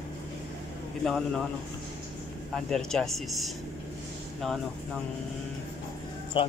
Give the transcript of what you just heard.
Yun ang ano ng ano, under chassis ng ano ng.